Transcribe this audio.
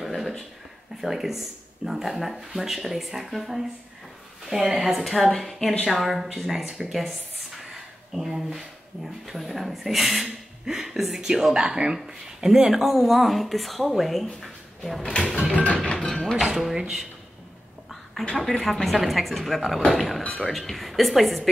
Which I feel like is not that much of a sacrifice. And it has a tub and a shower, which is nice for guests. And yeah, toilet, obviously. This is a cute little bathroom. And then all along this hallway, we have more storage. I got rid of half my stuff in Texas because I thought I wasn't gonna have enough storage. This place is big.